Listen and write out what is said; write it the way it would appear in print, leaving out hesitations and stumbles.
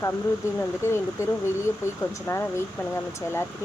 கம்ருதீன் வந்துட்டு ரெண்டு பேரும் வெளியே போய் கொஞ்ச நேரம் வெயிட் பண்ணுங்க, மிச்சம் எல்லாருக்கிட்டையும்.